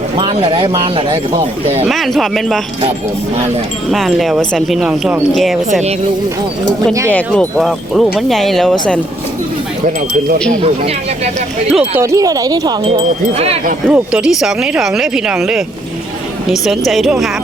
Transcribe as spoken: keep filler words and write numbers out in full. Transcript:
มานละได้มานละได้ท้องแก่ ม่านพร้อมเป็นบ่ ครับผมมานแล้ว ม่านแล้วว่าซั่นพี่น้องท้องแก่ว่าซั่น แยกลูกมันออกลูก เพิ่นแยกลูกออกลูกมันใหญ่แล้วว่าซั่น เพิ่นเอาขึ้นรถให้ลูกมัน ลูกตัวที่เท่าไหร่ในท้องอยู่ ตัวที่สองครับ ลูกตัวที่สองในท้องเด้อพี่น้องเด้อนี่สนใจโทรหา